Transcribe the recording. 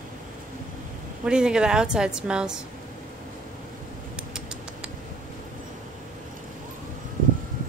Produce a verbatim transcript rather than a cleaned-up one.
What do you think of the outside smells?